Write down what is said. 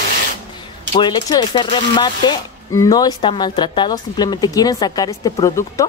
Por el hecho de ser remate, no está maltratado, simplemente quieren sacar este producto.